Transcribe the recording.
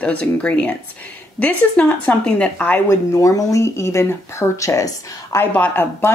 Those ingredients. This is not something that I would normally even purchase. I bought a bunch.